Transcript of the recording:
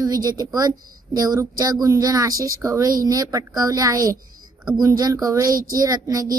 विजेतेपद देवरुखच्या गुंजन आशिष कवळे हिने पटकावले आहे. गुंजन कवळे हिची रत्नागिरी.